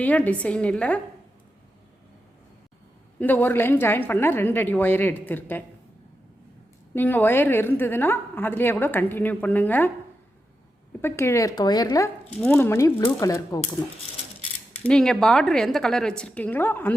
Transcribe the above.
Design இல்லை. இந்த ஒரு லைன் ஜாயின் பண்ண 2 அடி ஒயர் எடுத்திருக்கேன். நீங்கள் ஒயர் இருந்ததுன்னா அதுலேயே கூட கண்டினியூ பண்ணுங்கள். இப்போ கீழே இருக்க ஒயரில் 3 மணி ப்ளூ கலர் கோக்கணும். நீங்கள் பார்ட்ரு எந்த கலர் வச்சுருக்கீங்களோ அந்த